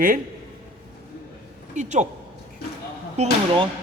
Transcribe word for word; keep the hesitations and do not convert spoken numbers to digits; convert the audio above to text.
제일 이쪽 부분으로.